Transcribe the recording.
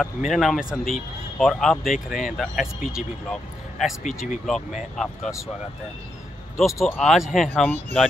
मेरा नाम है संदीप और आप देख रहे हैं the SPGB blog. SPGB blog में आपका स्वागत है। दोस्तों आज हैं हम।